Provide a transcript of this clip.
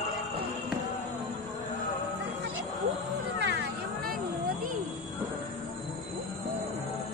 খালি পুকুর না, এ মনে হয় নদী।